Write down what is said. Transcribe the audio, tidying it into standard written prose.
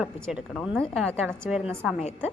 തിളപ്പിച്ചെടുക്കണം. ഒന്ന് തിളച്ച് വരുന്ന സമയത്ത്.